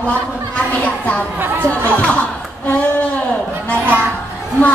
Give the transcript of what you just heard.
ว่าคนพลาดไม่อยากจำเชิญเลยค่ะ เออนะคะมา